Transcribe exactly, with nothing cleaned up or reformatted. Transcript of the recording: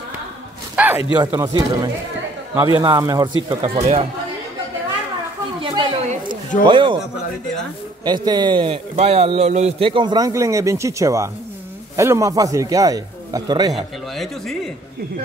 Ay, Dios, esto no sirve, man. No había nada mejorcito, casualidad. ¿Y quién peló eso? Pollo, este, vaya, lo, lo de usted con Franklin es bien chiche, va. Es lo más fácil que hay, las torrejas. Que lo ha hecho, sí.